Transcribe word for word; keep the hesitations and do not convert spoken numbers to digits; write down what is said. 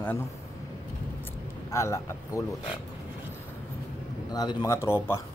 Ano? Alak at pulutan. Punta natin yung mga tropa.